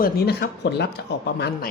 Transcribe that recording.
ปิดนี้นะครับผลลัพธ์จะออกประมาณไหน